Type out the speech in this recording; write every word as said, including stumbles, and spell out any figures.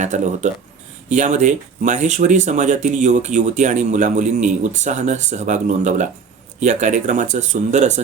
आलं होतं. यामध्ये माहेश्वरी समाजातील युवक, युवती आणि मुलामुलींनी उत्साहानं सहभाग नोंदवला. या कार्यक्रमाचं सुंदर असं.